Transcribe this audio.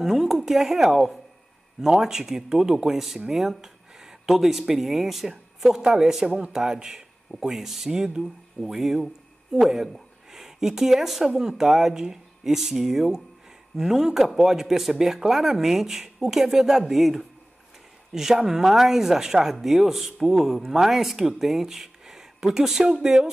Nunca o que é real. Note que todo o conhecimento, toda a experiência fortalece a vontade, o conhecido, o eu, o ego. E que essa vontade, esse eu, nunca pode perceber claramente o que é verdadeiro. Jamais achar Deus, por mais que o tente, porque o seu Deus